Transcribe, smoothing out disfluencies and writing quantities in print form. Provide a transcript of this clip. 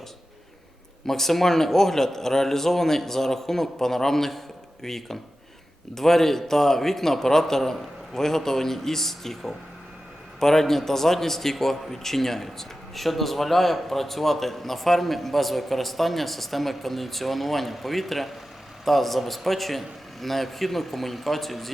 Максимальний огляд реалізований за рахунок панорамних вікон. Двері та вікна оператора виготовлені із стікол. Переднє та заднє стікло відчиняються, що дозволяє працювати на фермі без використання системи кондиціонування повітря та забезпечує необхідну комунікацію з